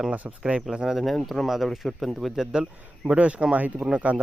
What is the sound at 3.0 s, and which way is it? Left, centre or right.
Speech, right.